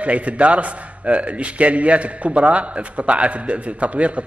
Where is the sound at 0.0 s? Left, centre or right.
Right.